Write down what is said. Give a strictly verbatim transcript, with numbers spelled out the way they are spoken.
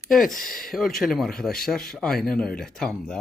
Evet, ölçelim arkadaşlar. Aynen öyle. Tam da.